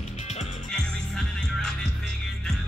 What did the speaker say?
Every time they write it, figured that.